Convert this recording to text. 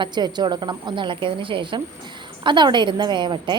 അടച്ച് വെച്ച് കൊടുക്കണം. ഒന്ന് ഇളക്കിയതിന് ശേഷം അതവിടെ ഇരുന്ന് വേവട്ടെ.